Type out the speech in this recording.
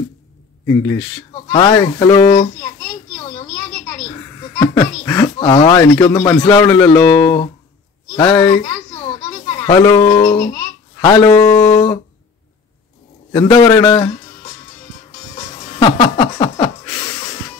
English. Hi, hello. ആ, എനിക്കൊന്നും മനസ്സിലാവണില്ലല്ലോ. Hi, hello, hello, എന്താ പറയണേ?